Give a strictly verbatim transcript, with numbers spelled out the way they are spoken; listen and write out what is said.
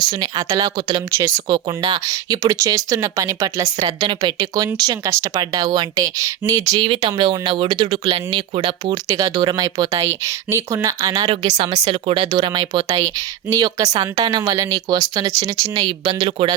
మనసుని అతలాకుతలం చేసుకోకుండా ఇప్పుడు చేస్తున్న పని పట్ల శ్రద్ధను పెట్టి కొంచెం కష్టపడ్డావు అంటే నీ జీవితంలో ఉన్న ఒడిదుడుకులన్నీ కూడా పూర్తిగా దూరమైపోతాయి. నీకున్న అనారోగ్య సమస్యలు కూడా దూరమైపోతాయి. నీ యొక్క సంతానం వల్ల నీకు వస్తున్న చిన్న చిన్న ఇబ్బందులు కూడా.